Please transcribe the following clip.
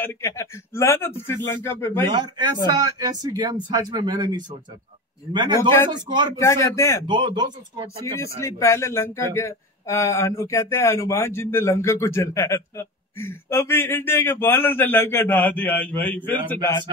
क्या लानत श्रीलंका पे भाई। यार ऐसी गेम सच में मैंने नहीं सोचा था। मैंने 200 स्कोर क्या कहते हैं, 200 स्कोर सीरियसली। पहले लंका के कहते हैं हनुमान जी ने लंका को जलाया था, अभी इंडिया के बॉलर से लंका ढा दिया आज भाई, फिर से ढा।